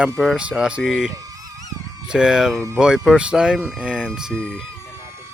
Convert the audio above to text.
Jumpers, saka si Sir Boy First Time and si